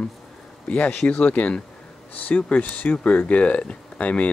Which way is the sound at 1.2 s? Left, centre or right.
Left.